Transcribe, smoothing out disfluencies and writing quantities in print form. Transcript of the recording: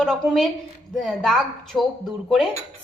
রকমের দাগ ছোপ দূর করে।